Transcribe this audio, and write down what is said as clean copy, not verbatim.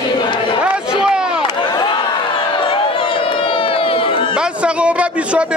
Aswa! Basango ba biso.